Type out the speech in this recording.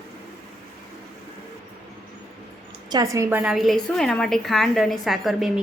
ચાસણી બનાવી લઈશું. એના માટે ખાંડ અને સાકર બે.